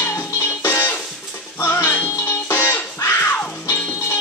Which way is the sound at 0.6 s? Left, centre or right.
Left.